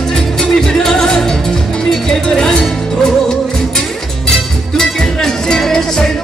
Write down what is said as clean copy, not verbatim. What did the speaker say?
Tú vibrar mi quebranto, tú que recibes el